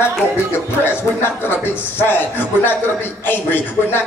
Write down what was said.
Not going to be depressed. We're not going to be sad. We're not going to be angry. We're not